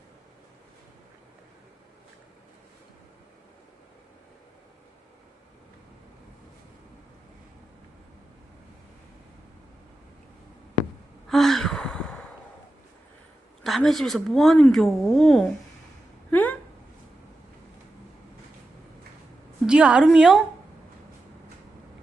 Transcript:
아휴, 남의 집에서 뭐 하는겨? 응? 네 아름이요?